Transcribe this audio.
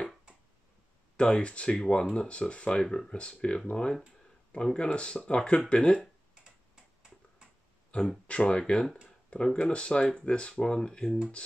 Dave T1, that's a favourite recipe of mine. But I could bin it and try again, but I'm going to save this one into